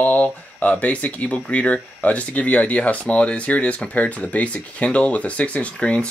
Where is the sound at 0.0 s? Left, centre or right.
Left.